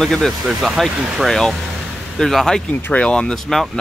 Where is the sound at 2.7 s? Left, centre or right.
Left.